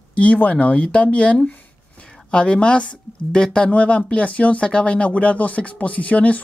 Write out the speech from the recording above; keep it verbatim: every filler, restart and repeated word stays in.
Y bueno, y también, además de esta nueva ampliación, se acaba de inaugurar dos exposiciones.